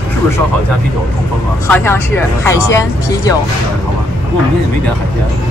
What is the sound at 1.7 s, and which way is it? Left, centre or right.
Speech, centre.